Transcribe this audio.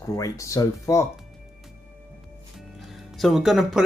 Great so far. So we're gonna put